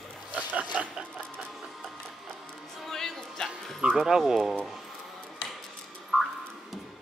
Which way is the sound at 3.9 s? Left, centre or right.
Centre.